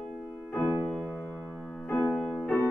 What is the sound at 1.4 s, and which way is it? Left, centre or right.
Keyboard, centre.